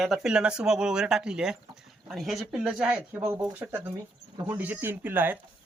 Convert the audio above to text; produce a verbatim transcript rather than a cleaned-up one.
आता पिल्लांना सुबाबळ वगैरे टाकलेली आहे आणि हे जे पिल्लं जे आहेत, हे बघू बघू शकता तुम्ही, हे हुंडीचे तीन पिल्लं आहेत.